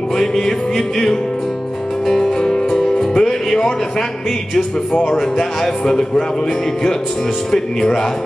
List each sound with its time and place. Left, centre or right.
0.4 s speech: centre
2.4 s music: centre
5.0 s speech: centre
7.5 s speech: centre